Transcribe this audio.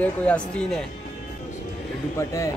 देखो ये आस्तीन है, ये दुपट्टा है।